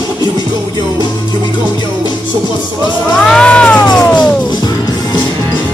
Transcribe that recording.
Here we go, yo. Here we go, yo. So what, so what, so what?